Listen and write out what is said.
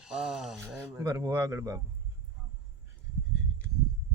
હા. પ્રભુ આગળ બાપુ.